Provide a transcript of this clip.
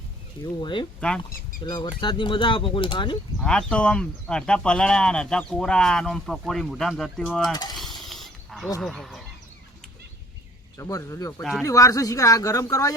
એવું હોય એમ? તાન. એટલે વરસાદની મજા આવે પકોડી ખાવાની. હા, તો આમ અડધા પલળ્યા ને અડધા કોરા ને આમ પકોડી મોઢામાં જતી હોય. ઓહો હો હો, જબરજસ્ત. લ્યો, પછી કેટલી વાર છે શીખર આ ગરમ કરવા?